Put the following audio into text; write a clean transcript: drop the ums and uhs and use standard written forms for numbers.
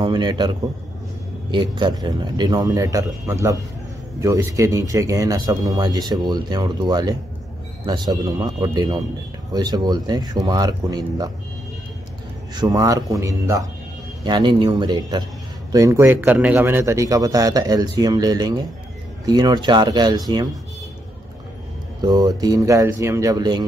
Denominator को एक कर लेना। डिनोमिनेटर मतलब जो इसके नीचे के हैं, नसबनुमा जिसे बोलते हैं उर्दू वाले, नसबनुमा और डिनोमिनेटर, वो इसे बोलते हैं शुमार कुनिंदा, शुमार कुनिंदा यानी न्यूमरेटर। तो इनको एक करने का मैंने तरीका बताया था, एलसीएम ले लेंगे, 3 और 4 का एलसीएम, तो 3 का एलसीएम जब लेंगे।